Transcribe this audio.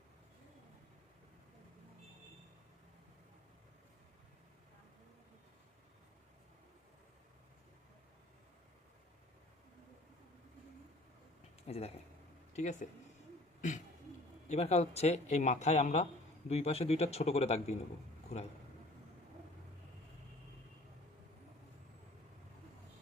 এই যে দেখেন, ঠিক আছে। এবার কাজ হচ্ছে এই মাথায় আমরা দুই পাশে দুইটা ছোট করে দাগ দিয়ে নেব ঘুরাই।